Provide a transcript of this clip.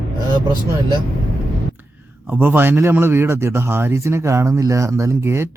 പ്രശ്നമില്ല. അപ്പോൾ ഫൈനലി നമ്മൾ വീടെത്തി കേട്ടോ. ഹാരിസിനെ കാണുന്നില്ല. എന്തായാലും ഗേറ്റ്.